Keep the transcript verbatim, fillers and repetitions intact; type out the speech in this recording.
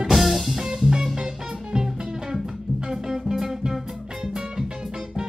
(no speech)